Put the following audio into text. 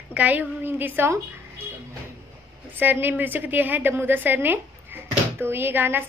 गाई हूँ Hindi song. Sir ने म्यूजिक दिया है, दमोदर सर ने। तो ये गाना।